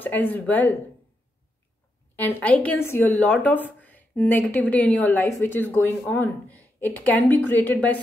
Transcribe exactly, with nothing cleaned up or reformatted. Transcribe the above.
As well. And I can see a lot of negativity in your life which is going on. It can be created by